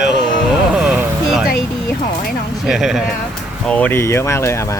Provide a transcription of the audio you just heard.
โอ้โห พี่ใจดีห่อให้น้องชิมแล้ว โอ้ดีเยอะมากเลยอ่ะมา